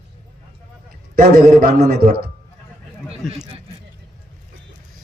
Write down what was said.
त्यांच्या घरी भांडणं नाहीत वाटतं.